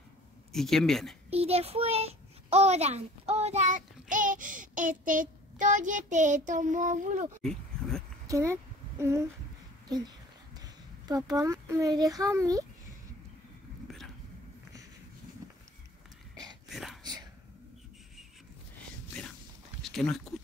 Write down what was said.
¿Y quién viene? Y después, Oran, toye te tomo blu. Sí, a ver. ¿Quién es? ¿Quién es? Papá me deja a mí. Espera. Espera. Espera. Es que no escucho.